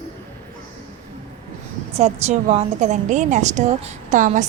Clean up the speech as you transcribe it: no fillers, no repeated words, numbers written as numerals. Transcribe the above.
Church బాగుంది కదండి. Next Thomas.